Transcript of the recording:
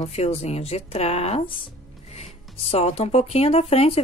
No fiozinho de trás, solta um pouquinho da frente.